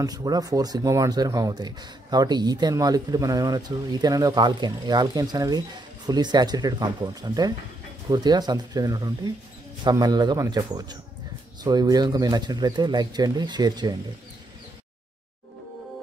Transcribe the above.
కూడా 4 sigma bonds form అవుతాయి. కాబట్టి ఈథేన్ మాలిక్యూల్ మనం ఏమనొచ్చు, ఈథేన్ అనేది ఒక ఆల్కేన్. ఈ ఆల్కేన్స్ అనేవి fully saturated compounds, అంటే పూర్తిగా సంతృప్తి చెందినటువంటి సమ్మేళనాలుగా మనం చెప్పవచ్చు. సో ఈ వీడియో కనుక మీకు నచ్చినట్లయితే లైక్ చేయండి, షేర్ చేయండి.